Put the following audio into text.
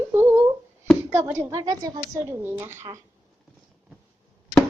กลับมาถึงบ้านก็เจอพัสดุนี้นะคะ